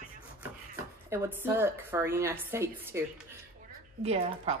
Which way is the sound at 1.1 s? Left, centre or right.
Centre.